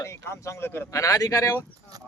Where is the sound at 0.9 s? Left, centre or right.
Left.